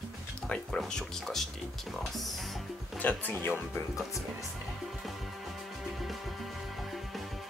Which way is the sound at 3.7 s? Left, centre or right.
Left.